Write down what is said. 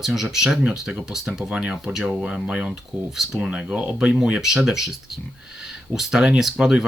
Że przedmiot tego postępowania o podział majątku wspólnego obejmuje przede wszystkim ustalenie składu i